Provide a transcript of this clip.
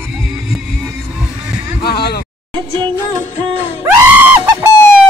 Hello.